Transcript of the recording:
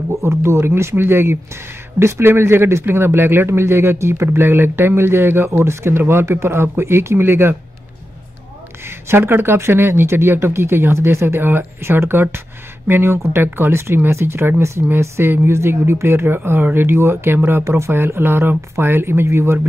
आपको उर्दू और इंग्लिश मिल जाएगी। डिस्प्ले मिल जाएगा, डिस्प्ले के अंदर ब्लैक लाइट मिल जाएगा, keypad black light time मिल जाएगा और इसके अंदर वॉलपेपर आपको एक ही मिलेगा। शॉर्टकट का ऑप्शन है, नीचे डीएक्टिव की के यहाँ से देख सकते हैं shortcut menu, contact, call history, message, write message, message, music, video player, radio, camera, profile, alarm, file, image viewer।